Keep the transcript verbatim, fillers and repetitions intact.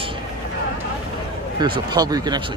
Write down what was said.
Here's a pub where you can actually